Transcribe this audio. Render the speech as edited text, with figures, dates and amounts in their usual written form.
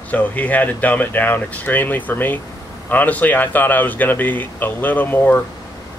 So he had to dumb it down extremely for me. Honestly, I thought I was going to be a little more